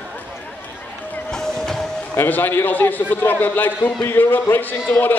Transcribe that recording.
En we zijn hier als eerste vertrokken. Het lijkt Groep Europe Racing te worden.